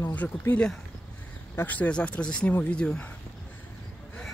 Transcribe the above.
Уже купили. Так что я завтра засниму видео.